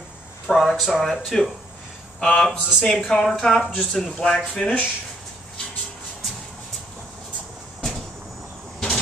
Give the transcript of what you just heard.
products on it too. It's the same countertop, just in the black finish.